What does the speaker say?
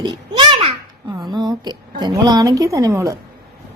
ഞാനാ. ആ, എന്നാ ഓക്കെ. തനിമോളാണെങ്കിൽ തനിമോള്.